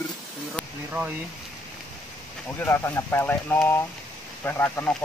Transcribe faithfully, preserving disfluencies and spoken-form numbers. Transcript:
Piro iki? Oke, rasa nyepelekno, peh ra kena.